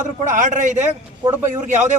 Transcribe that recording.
ಆದ್ರೂ ಕೂಡ ಆರ್ಡರ್ ಇದೆ ಕೊಡ್ಬ ಇವ್ರಿಗೆ ಯಾವುದೇ.